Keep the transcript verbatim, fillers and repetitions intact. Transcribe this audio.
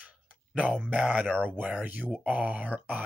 No matter where you are, I.